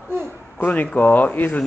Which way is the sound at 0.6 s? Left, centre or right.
Left.